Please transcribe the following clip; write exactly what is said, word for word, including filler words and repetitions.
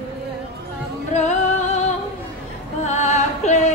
คำร้อง ฝากเพล